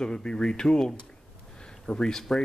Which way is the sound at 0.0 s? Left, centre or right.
Centre.